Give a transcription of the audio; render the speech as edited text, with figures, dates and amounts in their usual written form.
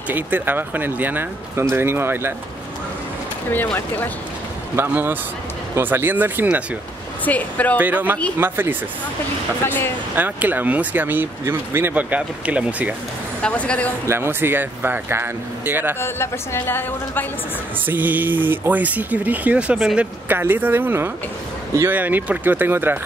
Skater abajo en el Diana, donde venimos a bailar. Me viene muerte igual. Vamos como saliendo del gimnasio. Sí, pero más felices. Más felices. Más felices. Vale. Además que la música a mí, yo vine para acá porque la música. La música te conquistó. La música es bacán. Llegar a la personalidad de uno el baile, eso sí. Sí, oye, sí, qué brígido eso, aprender caleta de uno. Y yo voy a venir porque tengo que trabajar.